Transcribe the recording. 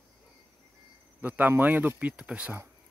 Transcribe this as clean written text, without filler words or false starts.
Do tamanho do pito, pessoal.